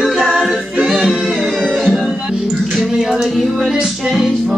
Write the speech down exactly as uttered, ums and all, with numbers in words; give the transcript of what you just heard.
Gotta feel. Give me all of you in exchange for.